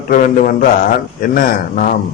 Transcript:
வேண்டுமென்றால் என்ன, நாம்